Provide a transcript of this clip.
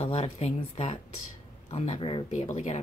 A lot of things that I'll never be able to get up.